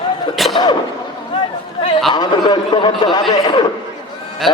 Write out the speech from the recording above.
আমাদেরকে ঐক্যবদ্ধভাবে।